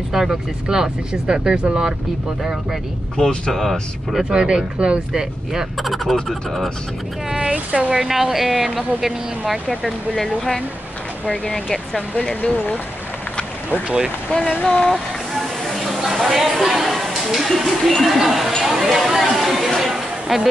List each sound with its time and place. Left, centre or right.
0.1 s speech: centre
4.2 s speech: right
5.1 s speech: centre
5.8 s speech: centre
7.3 s speech: right
7.9 s speech: centre
9.8 s speech: centre
11.2 s speech: left
12.4 s speech: left
14.6 s speech: centre
15.6 s a sound: centre
17.6 s speech: centre